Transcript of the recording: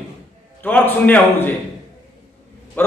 Torque શૂન્ય હોવું જોઈએ.